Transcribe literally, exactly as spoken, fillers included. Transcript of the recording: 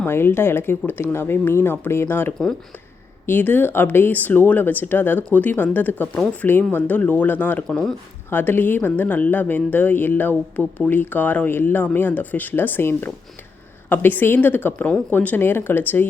மைல்டாக இலக்கி கொடுத்தீங்கன்னாவே மீன் அப்படியே தான் இருக்கும். இது அப்படியே ஸ்லோவில் வச்சுட்டு, அதாவது கொதி வந்ததுக்கப்புறம் ஃப்ளேம் வந்து லோவில் தான் இருக்கணும். அதுலேயே வந்து நல்லா வெந்து எல்லா உப்பு, புளி, காரம் எல்லாமே அந்த ஃபிஷ்ஷில் சேர்ந்துரும். அப்படி சேர்ந்ததுக்கப்புறம் கொஞ்சம் நேரம் கழித்து.